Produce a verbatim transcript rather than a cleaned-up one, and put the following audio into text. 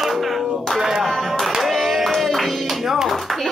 Feliz, no.